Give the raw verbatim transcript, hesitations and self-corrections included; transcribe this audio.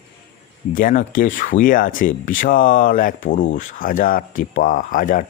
যেন কেউ শুয়ে আছে, বিশাল এক পুরুষ, হাজারটি পা, হাজার।